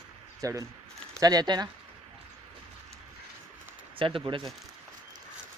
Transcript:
चढून. चल, येतोय ना? चल तू पुढे चल.